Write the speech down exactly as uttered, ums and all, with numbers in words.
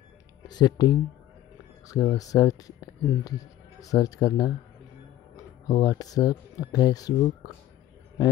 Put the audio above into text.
Setting, उसके बाद search search करना व्हाट्सएप, फेसबुक।